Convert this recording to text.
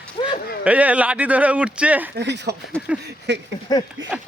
এই যে লাঠি ধরে উঠছে।